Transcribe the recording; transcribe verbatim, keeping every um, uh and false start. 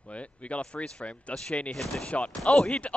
Wait, we got a freeze frame. Does Shani hit this shot? Oh, he.